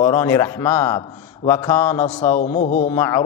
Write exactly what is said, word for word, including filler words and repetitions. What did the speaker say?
باران رحمت. و کان صومه.